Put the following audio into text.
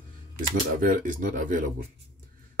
It's not available.